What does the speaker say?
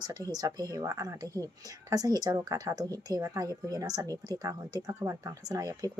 Sattahi sabbeheva arahantehi. Dasahi ca lokadhātūhi devatā yebhuyyena sannipatitā honti bhagavantaṃ dassanāya bhikkhu.